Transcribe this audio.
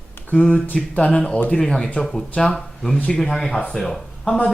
그 집단은 어디를 향했죠? 곧장 음식을 향해 갔어요. 한마디로.